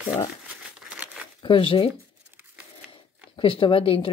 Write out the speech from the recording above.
Qua, così. Questo va dentro.